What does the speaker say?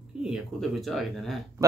ٹھیک ہے، خود کوئی چاہ کے دینا ہے۔